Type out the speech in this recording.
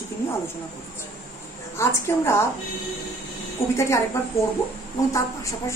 নিয়ে আলোচনা করেছি। আজকে আমরা কবিতাটি আরেকবার পড়ব এবং তার পাশাপাশি।